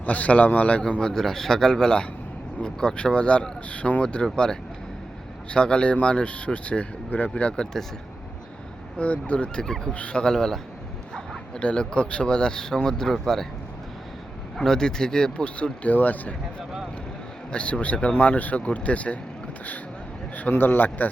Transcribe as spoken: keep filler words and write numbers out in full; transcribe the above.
আসসালামু আলাইকুম বন্ধুরা, সকালবেলা কক্সবাজার সমুদ্রের পাড়ে সকালে মানুষ ছুটছে, ঘোরাফেরা করতেছে ওই দূর থেকে খুব সকালবেলা। এটা হলো কক্সবাজার সমুদ্রের পাড়ে, নদী থেকে প্রচুর ঢেউ আছে, আশেপাশে মানুষও ঘুরতেছে, কত সুন্দর লাগতেছে।